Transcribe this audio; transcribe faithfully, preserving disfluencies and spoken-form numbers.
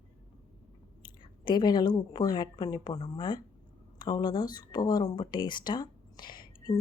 தேவையான அளவு உப்பும் ஆட் பண்ணிப்போம் நம்ம. அவ்வளோதான், சூப்பராக ரொம்ப டேஸ்ட்டாக.